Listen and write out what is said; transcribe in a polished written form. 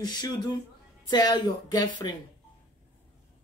You shouldn't tell your girlfriend.